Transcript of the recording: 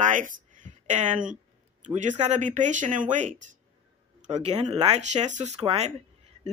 Lives, and we just gotta be patient and wait. Again, like, share, subscribe.